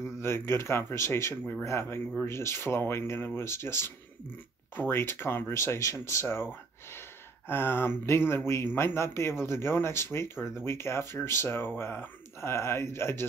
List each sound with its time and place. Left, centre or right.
0.2 s speech: left